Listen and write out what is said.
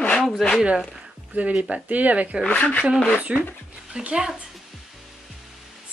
Donc là, vous avez les pâtés avec le son prénom dessus. Regarde.